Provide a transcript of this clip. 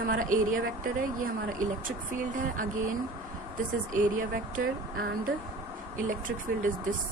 हमारा area vector है, ये हमारा इलेक्ट्रिक फील्ड है। Again this is area vector and electric field is this.